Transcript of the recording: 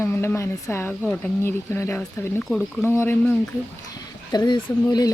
നമ്മുടെ മനസ്സാകെ ഉടഞ്ഞിരിക്കുന്ന ഒരവസ്ഥ. പിന്നെ കൊടുക്കണമെന്ന് പറയുമ്പോൾ നമുക്ക് ഇത്ര ദിവസം പോലും.